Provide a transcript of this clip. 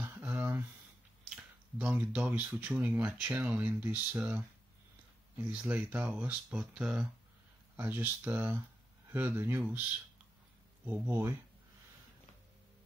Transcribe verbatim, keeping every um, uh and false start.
Um, Donkey Dog is for tuning my channel in this uh, in these late hours, but uh, I just uh, heard the news. Oh boy.